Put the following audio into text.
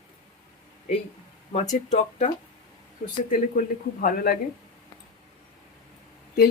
এই মাছের টকটা সর্ষের তেলে করলে খুব ভালো লাগে। তেল।